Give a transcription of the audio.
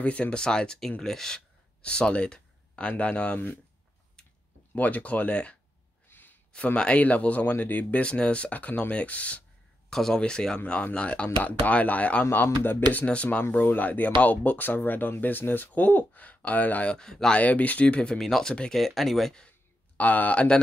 Everything besides English, solid. And then what do you call it? For my A levels, I want to do business, economics, because obviously I'm that guy, like I'm the businessman, bro. Like the amount of books I've read on business, oh, like it'd be stupid for me not to pick it anyway. And then.